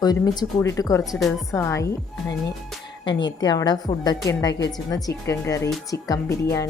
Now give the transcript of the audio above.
ഒരുമിച്ച് കൂടിയിട്ട് കുറച്ച് ദിവസമായി. അനിയത്തി അവിടെ ഫുഡൊക്കെ ഉണ്ടാക്കി വെച്ചിരുന്നു. ചിക്കൻ കറി, ചിക്കൻ ബിരിയാണി.